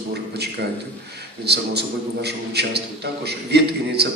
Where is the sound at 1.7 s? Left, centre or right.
Right.